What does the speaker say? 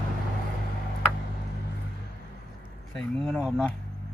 ใส่มือเนาะครับเนาะ